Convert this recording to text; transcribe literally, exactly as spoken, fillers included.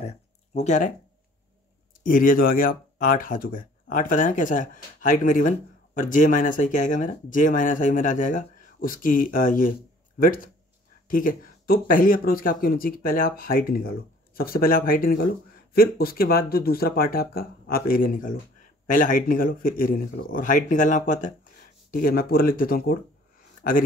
है वो क्या रहा है, एरिया जो आ गया आप आठ आ चुका है। आठ पता है ना कैसा है, हाइट मेरी वन और जे माइनस आई क्या आएगा मेरा, जे माइनस आई मेरा आ जाएगा उसकी आ, ये विड्थ, ठीक है। तो पहली अप्रोच क्या आपकी होनी चाहिए कि पहले आप हाइट निकालो, सबसे पहले आप हाइट निकालो, फिर उसके बाद जो दूसरा पार्ट है आपका आप एरिया निकालो। पहले हाइट निकालो फिर एरिया निकालो, और हाइट निकालना आपको आता है, ठीक है। मैं पूरा लिख देता हूँ कोड। अगर।